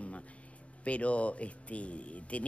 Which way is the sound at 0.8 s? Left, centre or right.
Left.